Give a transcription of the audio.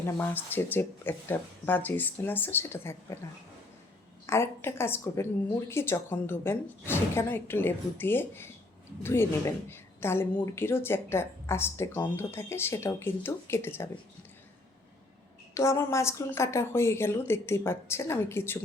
না, মাছের যে একটা বাজে স্মেল আছে সেটা থাকবে না। আরেকটা কাজ করবেন, মুরগি যখন ধুবেন সেখানেও একটু লেবু দিয়ে ধুয়ে নেবেন, তাহলে মুরগিরও যে একটা আস্তে গন্ধ থাকে সেটাও কিন্তু কেটে যাবে। তো আমার মাছগুলো কাটা হয়ে গেল, দেখতেই পাচ্ছেন আমি কিছু।